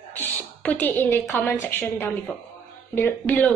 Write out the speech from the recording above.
Just put it in the comment section down below.